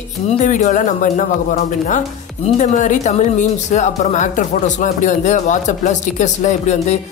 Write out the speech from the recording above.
இந்த வீடியோவில் நம்ம என்ன பார்க்க போகிறோம் அப்படின்னா, இந்த மாதிரி தமிழ் மீம்ஸு அப்புறம் ஆக்டர் ஃபோட்டோஸ்லாம் எப்படி வந்து வாட்ஸ்அப்பில் ஸ்டிக்கர்ஸில் எப்படி வந்து